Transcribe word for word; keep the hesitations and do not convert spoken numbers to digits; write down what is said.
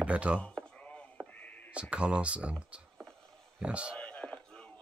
Better. The colors and yes.